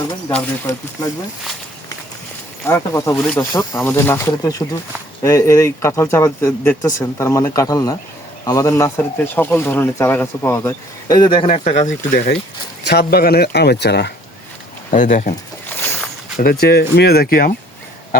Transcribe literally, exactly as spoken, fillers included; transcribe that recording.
যার যে কয় পিস লাগবে। আর একটা কথা বলি দর্শক, আমাদের নার্সারিতে শুধু এ- এর এই কাঁঠাল চারা দেখতেছেন তার মানে কাঁঠাল না, আমাদের নার্সারিতে সকল ধরনের চারা গাছও পাওয়া যায়। এই যে দেখেন একটা গাছ একটু দেখাই, ছাদ বাগানের আমের চারা। এই দেখেন, এটা হচ্ছে মিয়াজাকি আম।